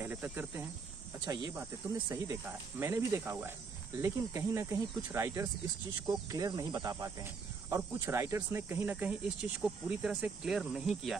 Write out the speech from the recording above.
पहले तक करते हैं। अच्छा ये बात है, तुमने सही देखा है, मैंने भी देखा हुआ है, लेकिन कहीं ना कहीं कुछ राइटर्स इस चीज़ को क्लियर नहीं बता पाते हैं और कुछ राइटर्स ने कहीं ना कहीं इस चीज़ को पूरी तरह से क्लियर नहीं किया।